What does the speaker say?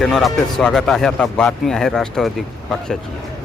आपले स्वागत आहे. आता बातमी आहे राष्ट्रवादी पक्षाची.